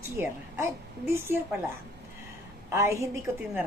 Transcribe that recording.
Year, ay, this year pala, ay hindi ko tinry.